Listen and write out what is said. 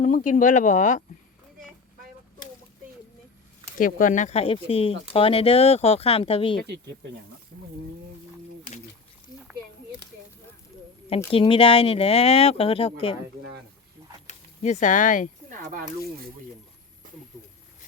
มึงกินเบิร์ดละบ่ นี่เด้ใบมักตูมักตีมนี่ เก็บก่อนนะคะ FC ขอในเด้อขอข้ามทวีป ก็สิเก็บไปอย่างเนาะมันเห็นมีลูกมันอยู่ มีแกงเฮ็ดแกงเฮ็ดเลย กันกินไม่ได้นี่แล้วก็เท่าเก็บ อยู่หน้าน่ะ อยู่สาย ที่หน้าบ้านลุงนี่บ่เห็นบ่ต้นบักตูม